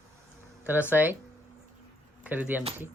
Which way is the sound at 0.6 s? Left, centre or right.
Centre.